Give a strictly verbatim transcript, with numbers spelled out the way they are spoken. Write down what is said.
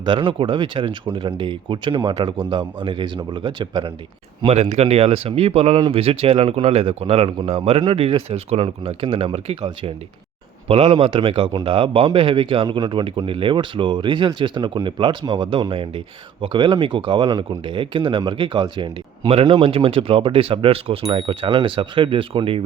ధరను కూడా విచారించుకుని రండి, కూర్చొని మాట్లాడుకుందాం అని రీజనబుల్గా చెప్పారండి. మరి ఎందుకండి ఆలస్యం? ఈ పొలాలను విజిట్ చేయాలనుకున్నా లేదా కొనాలనుకున్నా, మరెన్నో డీటెయిల్స్ తెలుసుకోవాలనుకున్నా కింద నెంబర్కి కాల్ చేయండి. పొలాలు మాత్రమే కాకుండా బాంబే హైవేకి ఆనుకున్నటువంటి కొన్ని లేఅవుట్స్లో రీసేల్ చేస్తున్న కొన్ని ప్లాట్స్ మా వద్ద ఉన్నాయండి. ఒకవేళ మీకు కావాలనుకుంటే కింద నెంబర్కి కాల్ చేయండి. మరెన్నో మంచి మంచి ప్రాపర్టీస్ అప్డేట్స్ కోసం నా యొక్క ఛానల్ని సబ్స్క్రైబ్ చేసుకోండి.